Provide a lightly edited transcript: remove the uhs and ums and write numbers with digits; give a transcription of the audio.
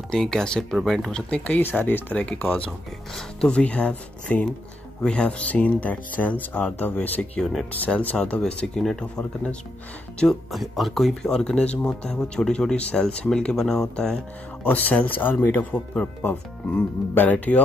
हैं, कैसे प्रिवेंट हो सकते हैं, कई सारे इस तरह के कॉज होंगे। तो we have seen that cells are the basic unit, cells are the basic unit of organism. जो और कोई भी ऑर्गेनिज्म होता है वो छोटी छोटी सेल्स से मिलकर बना होता है और cells are made up of variety।